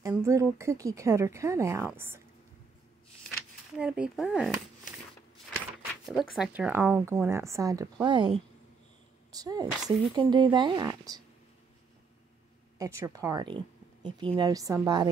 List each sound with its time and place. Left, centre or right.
0.0 s speech: centre
3.3 s a sound: centre
6.0 s speech: centre
9.3 s speech: centre
12.7 s speech: centre